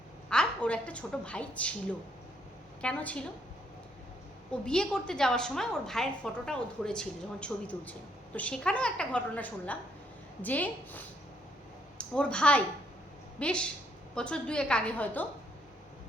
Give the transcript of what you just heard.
আর ওর একটা ছোট ভাই ছিল। কেন ছিল? ও বিয়ে করতে যাওয়ার সময় ওর ভাইয়ের ফটোটা ও ধরেছিল যখন ছবি তুলছিল। তো সেখানেও একটা ঘটনা শুনলাম যে ওর ভাই বেশ বছর দুয়েক আগে হয়তো।